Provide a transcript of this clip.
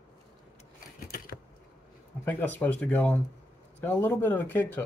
I think that's supposed to go on. It's got a little bit of a kick to